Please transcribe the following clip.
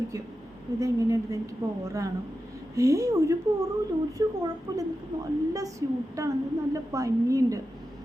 ഇതെങ്ങനെയുണ്ട്, എനിക്ക് ബോറാണോ? ഏയ് ഒരു ബോറുമില്ല, ഒരു കുഴപ്പമില്ല, നിനക്ക് നല്ല സ്യൂട്ടാണ്, നല്ല ഭംഗിയുണ്ട്.